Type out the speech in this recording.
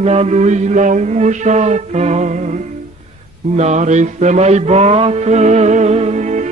Lui la ușa ta n-are să mai bată.